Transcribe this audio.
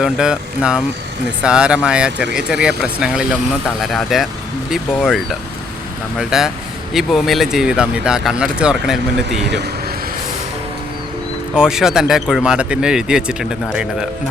അതുകൊണ്ട് നാം നിസ്സാരമായ ചെറിയ ചെറിയ പ്രശ്നങ്ങളിലൊന്നും തളരാതെ ബി ബോൾഡ്. നമ്മളുടെ ഈ ഭൂമിയിലെ ജീവിതം ഇതാ കണ്ണടച്ച് തുറക്കണതിന് മുന്നേ തീരും. ഓഷോ തന്റെ കുഴിമാടത്തിന് എഴുതി വെച്ചിട്ടുണ്ടെന്ന് പറയുന്നത്.